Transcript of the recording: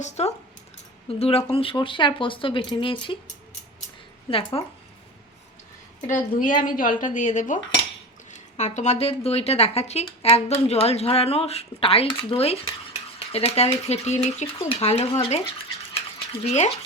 পোস্ত, দু রকম সর্ষে আর পোস্ত বেটে নিয়েছি। দেখো, এটা ধুয়ে আমি জলটা দিয়ে দেব। আর তোমাদের দইটা দেখাচ্ছি, একদম জল ঝরানো টাইট দই। এটাকে আমি ফেটিয়ে নিচ্ছি খুব ভালোভাবে দিয়ে।